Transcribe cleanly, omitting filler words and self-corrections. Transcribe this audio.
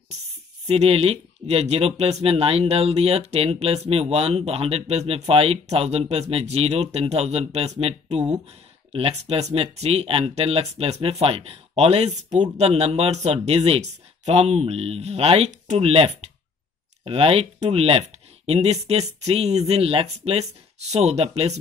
Serially, ये 0 place में 9 डाल दिया, 10 place में 1, 100 place में 5, 1000 place में 0, 10,000 place में 2, lakhs place में 3 and 10 lakhs place में 5. Always put the numbers or digits from right to left, right to left. In this case 3 is in lakhs place, so the place